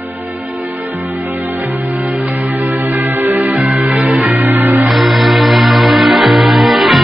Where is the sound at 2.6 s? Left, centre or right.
Right.